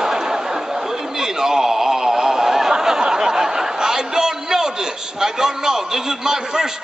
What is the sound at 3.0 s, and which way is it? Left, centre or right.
A man's voice, right.